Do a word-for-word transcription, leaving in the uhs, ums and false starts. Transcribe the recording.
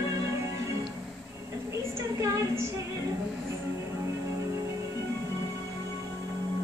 At least I've got a chance.